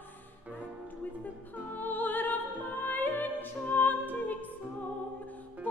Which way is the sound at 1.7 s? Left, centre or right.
Left.